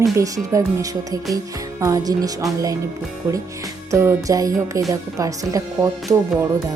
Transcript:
আমি বেশিরভাগ মিশো থেকেই জিনিস অনলাইনে বুক করি। তো যাই হোক, এই দেখো পার্সেলটা কত বড়।